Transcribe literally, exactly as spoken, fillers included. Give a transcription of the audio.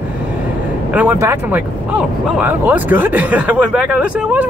And I went back and I'm like, oh, well, well that's good. And I went back and I listened, it was